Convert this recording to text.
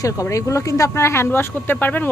Cover, এগুলো কিন্তু আপনারা হ্যান্ড ওয়াশ করতে পারবেন।